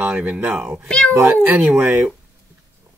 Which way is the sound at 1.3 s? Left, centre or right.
Right.